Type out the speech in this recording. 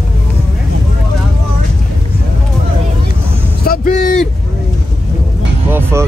Stampede! Well, folks,